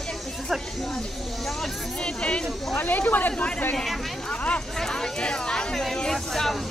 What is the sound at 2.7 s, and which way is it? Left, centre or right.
Speech, left.